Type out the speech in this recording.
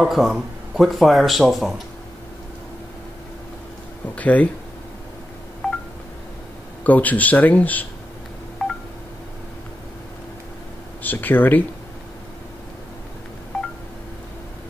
Qualcomm Quickfire cell phone. Okay. Go to Settings, Security.